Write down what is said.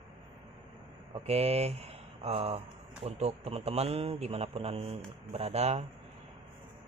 Oke, untuk teman-teman dimanapun Anda berada.